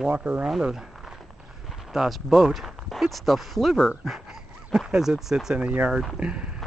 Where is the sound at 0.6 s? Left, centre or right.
Centre.